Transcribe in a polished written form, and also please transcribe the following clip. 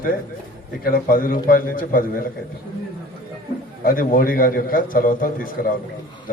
ఇక్కడ 10 రూపాయల నుంచి 10,000కు అవుతుంది. అది మోడీ గారి యొక్క చొరవతో తీసుకురావడం.